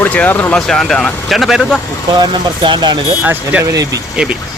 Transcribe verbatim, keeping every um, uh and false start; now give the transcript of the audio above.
ചേർന്നുള്ള സ്റ്റാൻഡാണ്. ചേട്ടന്റെ പേരെന്താ? മുപ്പതാം നമ്പർ സ്റ്റാൻഡാണിത്. ആ, എന്റെ പേര് AB. A B.